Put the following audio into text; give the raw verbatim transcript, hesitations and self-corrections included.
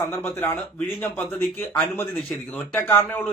സന്ദർഭത്തിലാണ് വിഴിഞ്ഞം പദ്ധതിക്ക് അനുമതി നിഷേധിക്കുന്നത്. ഒറ്റ കാരണമേ ഉള്ളൂ.